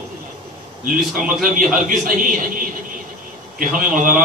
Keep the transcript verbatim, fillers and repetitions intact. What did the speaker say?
लेकिन इसका मतलब ये हरगिज़ नहीं है कि हमें मज़ारात।